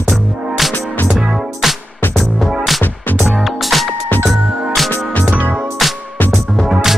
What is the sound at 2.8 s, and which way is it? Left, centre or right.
Music, left.